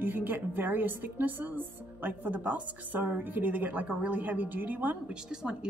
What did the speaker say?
You can get various thicknesses, like for the busk, so you could either get like a really heavy duty one, which this one